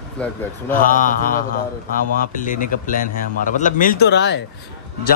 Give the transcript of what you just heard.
Flat व्लैट सुना। हाँ, वहाँ पे लेने का प्लान है हमारा, मतलब मिल तो रहा है।